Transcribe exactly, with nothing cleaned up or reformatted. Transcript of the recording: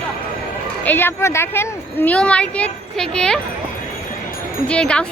এই যে আপনারা দেখেন, নিউ মার্কেট থেকে যে গাউস।